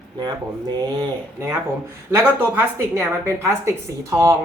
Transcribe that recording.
นะครับผมนี่นะครับผมแล้วก็ตัวพลาสติกเนี่ยมันเป็นพลาสติกสีทอง